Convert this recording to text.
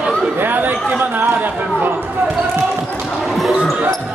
Der liegt immer nah, der Fünfer.